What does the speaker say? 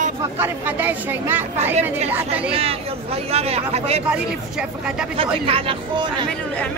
فكري في غداء شيماء، في ايمن اللي قتلك. يا صغيرة يا حبيبتي. فكري لي في غداء بتقول لي على أخونا. اعملوا.